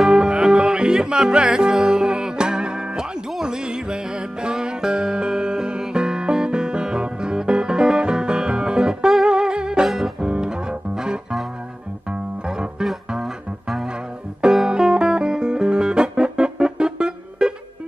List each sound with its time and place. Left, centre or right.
0.2 s music: centre
9.8 s music: centre
10.2 s music: right
13.2 s music: centre
14.7 s music: right